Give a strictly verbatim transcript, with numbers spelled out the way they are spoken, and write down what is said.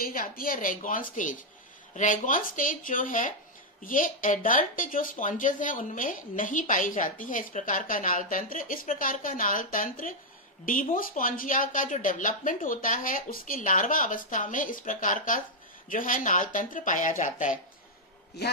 आती है रेगॉन stage. रेगॉन stage जो है ये एडल्ट जो स्पॉन्जेस हैं उनमें नहीं पाई जाती है इस प्रकार का नाल तंत्र। इस प्रकार का नाल तंत्र डीमोस्पॉन्जिया का जो डेवलपमेंट होता है उसके लार्वा अवस्था में इस प्रकार का जो है नाल तंत्र पाया जाता है। यहाँ।